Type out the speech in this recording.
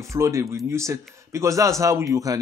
Flooded with new set, because that's how you can.